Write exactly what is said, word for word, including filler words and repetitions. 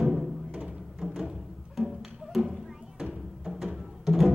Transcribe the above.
(no speech)